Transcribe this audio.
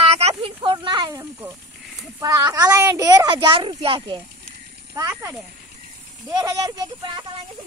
पटाखा फिर फोड़ना है हमको। पटाखा लाए 1500 रुपया के, क्या करें, 1500 रुपया के पटाखा लाएंगे।